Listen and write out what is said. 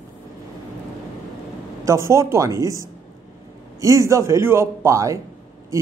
The fourth one is the value of pi